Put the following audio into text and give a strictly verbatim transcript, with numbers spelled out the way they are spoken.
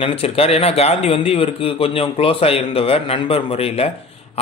நினச்சிருக்கார். ஏன்னா காந்தி வந்து இவருக்கு கொஞ்சம் க்ளோஸாக இருந்தவர் நண்பர் முறையில்.